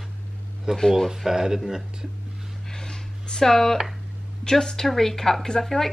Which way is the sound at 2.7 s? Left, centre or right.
Left.